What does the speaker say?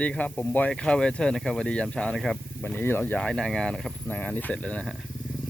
ดีครับผมบอยคาเวเทอร์นะครับสวัสดียามเช้านะครับ วันนี้เราย้ายหน้างานนะครับหน้างานนี้เสร็จแล้วนะฮะ